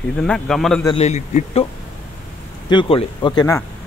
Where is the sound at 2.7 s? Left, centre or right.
Left.